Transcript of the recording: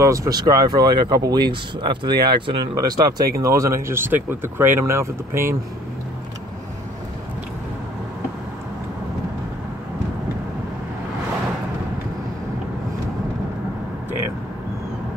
I was prescribed for like a couple weeks after the accident, but I stopped taking those and I just stick with the Kratom now for the pain. Yeah.